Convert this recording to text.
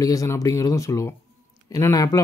Application அப்படிங்கிறதும் சொல்லுவோம். என்னென்ன ஆப்பில்?